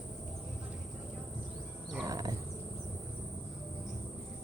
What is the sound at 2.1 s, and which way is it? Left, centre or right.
Wild animals, right.